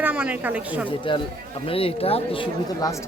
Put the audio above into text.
মানের কালেকশন। যেটা আপনার এটা টিস্যুর ভিতর লাস্ট।